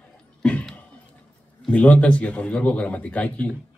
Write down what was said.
Μιλώντας για τον Γιώργο Γραμματικάκη,